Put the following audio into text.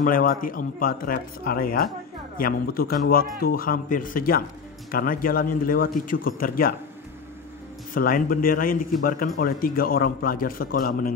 Melewati 4 rest area yang membutuhkan waktu hampir sejam karena jalan yang dilewati cukup terjal. Selain bendera yang dikibarkan oleh 3 orang pelajar sekolah menengah.